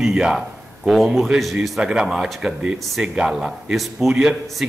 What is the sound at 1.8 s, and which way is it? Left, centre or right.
Speech, centre.